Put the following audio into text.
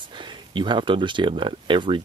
You have to understand that every